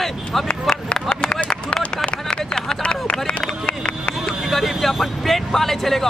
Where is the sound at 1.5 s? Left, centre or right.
Left.